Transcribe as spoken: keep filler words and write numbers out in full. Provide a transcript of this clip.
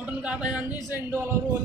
Mutton का आता है जान जी, इसे इंडो वाला रोल।